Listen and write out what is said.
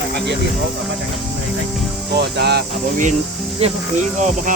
อันเดียวที่เขาสามารถจะทำได้ก็จะบริเวณเนี่ยพวกนี้ก็มา